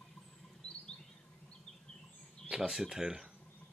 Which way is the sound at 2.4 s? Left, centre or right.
Centre.